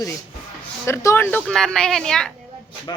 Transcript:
दे. तर तोंड दुखणार नाही ह्यानी.